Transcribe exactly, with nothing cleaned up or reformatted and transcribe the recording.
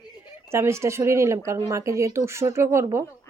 চামচটা সরিয়ে নিলাম, কারণ মাকে যেহেতু উৎসর্গ করব।